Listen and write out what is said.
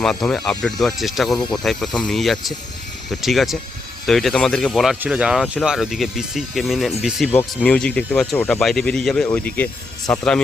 মাধ্যমে আপডেট দেওয়ার চেষ্টা করব কোথায় প্রথম নিয়ে যাচ্ছে। তো ঠিক আছে, তো এটা তোমাদেরকে বলার ছিল, জানানোর ছিল। আর ওইদিকে BC box music দেখতে পাচ্ছ, ওটা বাইরে বেরিয়ে যাবে। ওইদিকে সাতরা।